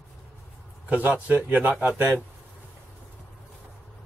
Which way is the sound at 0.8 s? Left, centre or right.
Right.